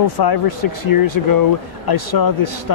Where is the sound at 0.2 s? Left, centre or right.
Left.